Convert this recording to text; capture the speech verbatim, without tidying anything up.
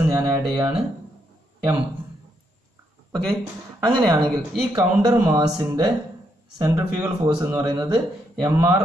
ഞാൻ ആഡ് ചെയ്യാണ് M. Okay, അങ്ങനെയാണെങ്കിൽ ഈ കൗണ്ടർ മാസിന്റെ സെൻട്രിഫ്യൂഗൽ ഫോഴ്സ് എന്ന് പറയുന്നത് എം ആർ.